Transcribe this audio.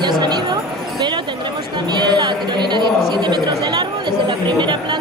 Ya se han ido, pero tendremos también la tirolina 17 metros de largo desde la primera planta.